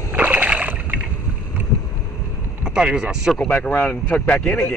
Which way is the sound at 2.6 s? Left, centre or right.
Centre.